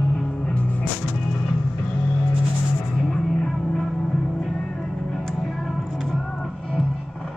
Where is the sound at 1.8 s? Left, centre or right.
Centre.